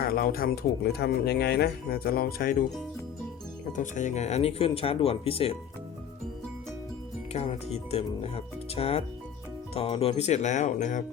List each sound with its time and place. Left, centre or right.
0.0 s speech: left
3.7 s speech: left
7.3 s speech: left